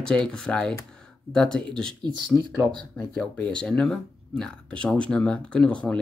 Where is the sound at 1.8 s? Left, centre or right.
Right.